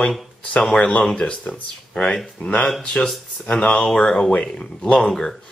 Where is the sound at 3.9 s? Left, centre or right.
Centre.